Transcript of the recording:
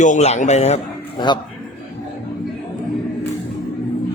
โยงหลังไปนะครับ